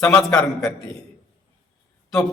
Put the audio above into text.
समाजकारण करती है। तो।